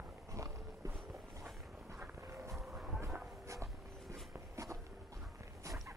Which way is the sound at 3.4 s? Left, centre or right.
Right.